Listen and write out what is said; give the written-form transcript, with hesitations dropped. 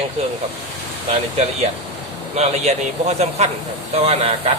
งเครื่องครับหน้านี่จะละเอียด หน้าละเอียดนี่บ่ค่อยสำคัญครับแต่ว่าหน้ากัด